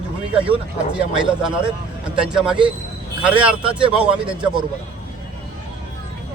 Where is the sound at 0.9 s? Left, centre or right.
Centre.